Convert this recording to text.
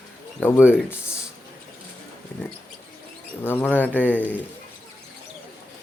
Love birds. പിന്നെ നമ്മുടെ മറ്റേ.